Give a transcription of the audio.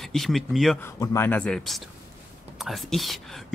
Ich mit mir und meiner selbst. Das Ich.